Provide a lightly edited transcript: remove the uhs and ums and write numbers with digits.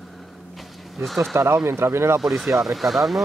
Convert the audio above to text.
Y esto es tarao mientras viene la policía a rescatarnos.